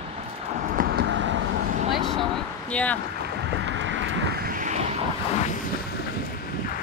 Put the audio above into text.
Am I showing? Yeah.